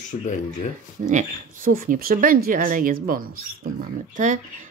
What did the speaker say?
Przybędzie. Nie, słów nie przybędzie, ale jest bonus. Tu mamy te.